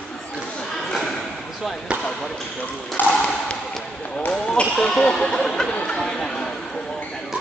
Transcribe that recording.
This one I just got it with turbo. Oh, turbo. I wanted to try like a football.